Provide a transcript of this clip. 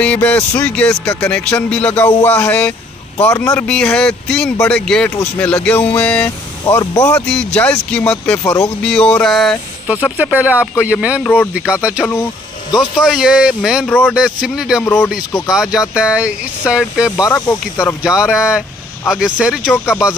करीब है, सुई गैस का कनेक्शन भी लगा हुआ है, कॉर्नर भी है, 3 बड़े गेट उसमें लगे हुए हैं और बहुत ही जायज़ कीमत पे फ़रोख्त भी हो रहा है। तो सबसे पहले आपको ये मेन रोड दिखाता चलूँ। दोस्तों ये मेन रोड है, सिमली डैम रोड इसको कहा जाता है। इस साइड पे बाराको की तरफ जा रहा है, आगे सेरी चौक का बाजार।